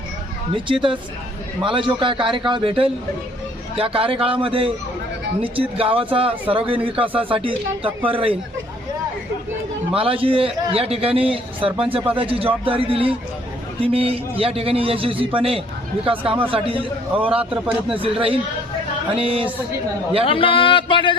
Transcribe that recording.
निश्चितच मला जो काय कार्यकाळ भेटेल त्या कार्यकाळामध्ये निश्चित गावाचा सर्वांगीण विकासासाठी तत्पर राहील. मला जी या ठिकाणी सरपंच पदाची जबाबदारी दिली ती मी या ठिकाणी यशस्वीपणे विकास कामासाठी अहोरात्र प्रयत्नशील राहील आणि या ठिकाणी.